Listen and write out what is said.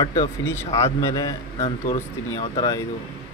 But finish ಆದಮೇಲೆ ನಾನು ತೋರಿಸ್ತೀನಿ ಯಾವ ಥರ ಇದು.